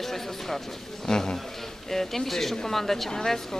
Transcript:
Щось оскаржувати. Тим більше, що команда Черновецького.